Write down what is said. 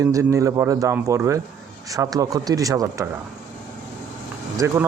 Engine নিলে পরে দাম পড়বে 7,30,000 টাকা। যে কোনো।